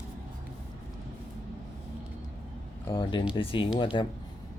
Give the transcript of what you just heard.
ก็เด่นไป4งวดครับ